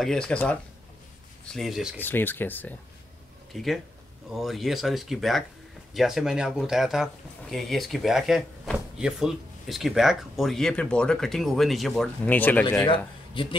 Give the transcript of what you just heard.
आगे इसके साथ स्लीव्स इसके, स्लीव्स के हिस्से, ठीक है। और ये सर इसकी बैक, जैसे मैंने आपको बताया था कि ये इसकी बैक है, ये फुल इसकी बैक, और ये फिर बॉर्डर कटिंग हो गई, नीचे बॉर्डर नीचे लग जाएगा। जितनी।